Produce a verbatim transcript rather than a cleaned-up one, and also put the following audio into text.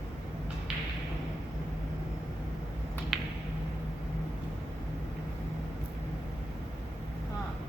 ห้า